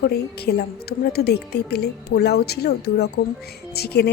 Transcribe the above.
করেই খেলাম। তোমরা তো দেখতেই পেলে, পোলাও ছিল, দুরকম চিকেনের।